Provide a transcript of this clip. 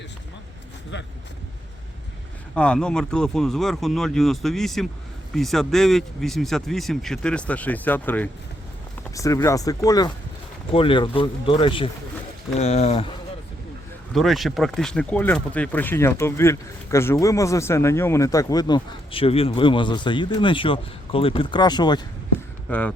Зверху. А, номер телефону зверху 098 59 88 463. Сріблястий колір. Колір, до речі, практичний колір, по тій причині автомобіль, кажу, вимазався, на ньому не так видно, що він вимазався. Єдине, що коли підкрашувати,